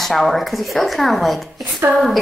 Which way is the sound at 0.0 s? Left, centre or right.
Centre.